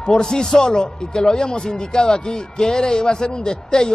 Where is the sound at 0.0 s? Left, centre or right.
Left.